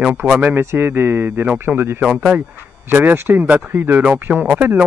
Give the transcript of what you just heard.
Et on pourra même essayer des lampions de différentes tailles. J'avais acheté une batterie de lampions. En fait,